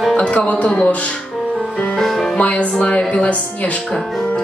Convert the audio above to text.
От кого-то ложь, моя злая Белоснежка.